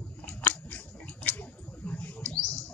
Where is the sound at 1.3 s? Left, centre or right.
Left.